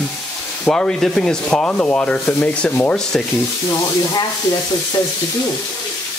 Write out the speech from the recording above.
Why are we dipping his paw in the water if it makes it more sticky? No, you have to. That's what it says to do.